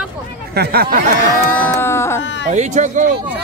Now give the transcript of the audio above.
Oí, Choco.